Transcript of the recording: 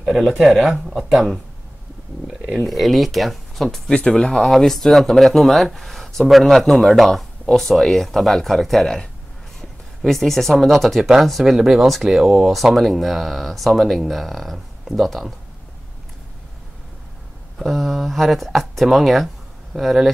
Relatere, at dem er like. Sånn at hvis du vil ha hvis studentnummer er et nummer, så bør den være et nummer da også i tabell karakterer. Hvis det ikke er samme datatype, så vil det bli vanskelig å sammenligne dataene. Her er et ett til mange.